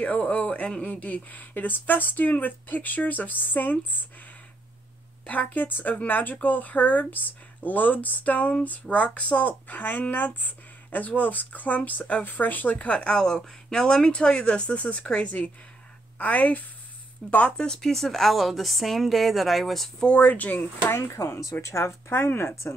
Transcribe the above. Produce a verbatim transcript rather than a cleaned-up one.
O O N E D. It is festooned with pictures of saints, packets of magical herbs, lodestones, rock salt, pine nuts, as well as clumps of freshly cut aloe. Now let me tell you this, this is crazy. I bought this piece of aloe the same day that I was foraging pine cones, which have pine nuts in